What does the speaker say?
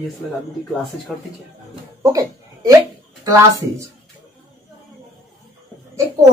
लगा दीजिए, क्लासेज कर दीजिए। ओके, एक क्लासेज, एक।